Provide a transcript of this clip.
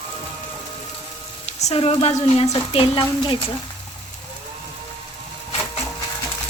सर्व बाजूनी असं तेल लावून घ्यायचं.